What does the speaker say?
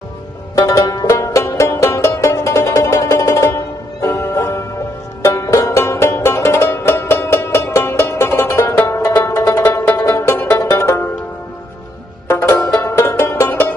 (no speech)